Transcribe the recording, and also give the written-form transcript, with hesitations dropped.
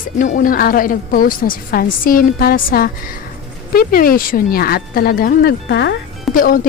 Nung unang araw ay nag-post na si Francine para sa preparation niya at talagang nagpa unti-unti.